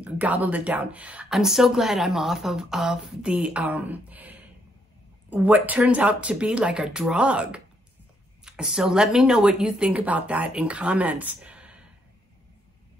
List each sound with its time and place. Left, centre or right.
0.0 s speech: centre